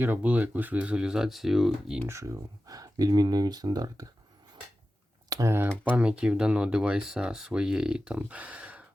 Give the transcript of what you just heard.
Робили якусь візуалізацію іншою, відмінною від стандартних. Пам'яті в даного девайса своєї там.